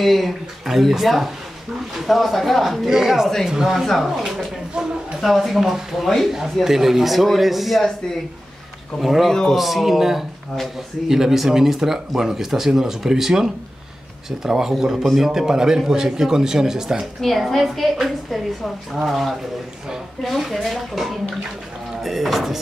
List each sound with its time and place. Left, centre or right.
0.0 s a woman's voice: centre
2.9 s speech: centre
3.7 s a woman's voice: centre
4.7 s a woman's voice: right
5.2 s a woman's voice: centre
5.6 s a woman's voice: centre
9.0 s a woman's voice: centre
9.3 s speech: centre
9.6 s a woman's voice: centre
17.0 s a woman's voice: centre